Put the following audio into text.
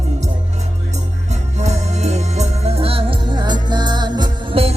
ให้คนมานานเป็น